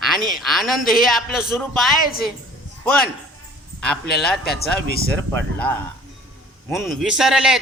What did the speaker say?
आणि आनंद हे आपलं स्वरूप आहेच आहे, पण आपल्याला त्याचा विसर पडला, म्हणून विसरले.